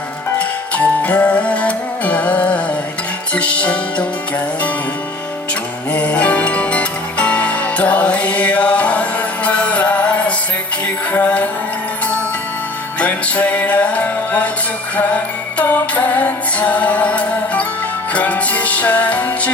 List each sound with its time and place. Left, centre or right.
0.3 s music: centre
5.9 s music: centre
13.0 s music: centre